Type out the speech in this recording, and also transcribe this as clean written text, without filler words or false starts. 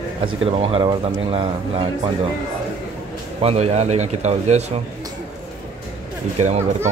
Así que le vamos a grabar también cuando ya le hayan quitado el yeso. Y queremos ver cómo.